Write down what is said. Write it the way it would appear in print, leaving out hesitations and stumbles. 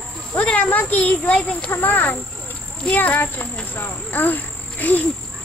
Look at that monkey, he's waving, come on. He's scratching himself. Oh.